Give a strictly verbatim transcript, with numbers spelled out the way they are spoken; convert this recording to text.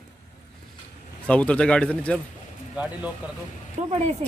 सब उतर जाए गाड़ी से नीचे, अब गाड़ी लॉक कर दो। बड़े से।